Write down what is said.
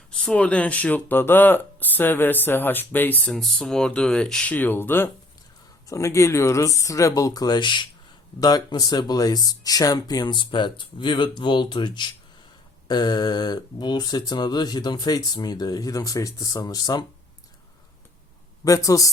Sword and Shield'da da SVSH Base'in Sword'u ve Shield'ı. Sonra geliyoruz Rebel Clash, Darkness Ablaze, Champions Path, Vivid Voltage. Bu setin adı Hidden Fates miydi? Hidden Fates'ti sanırsam. Battle.